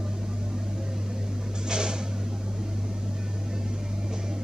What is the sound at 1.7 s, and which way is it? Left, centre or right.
Drawer open or close, right.